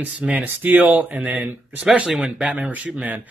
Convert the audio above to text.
Man of Steel, and then especially when Batman vs. Superman.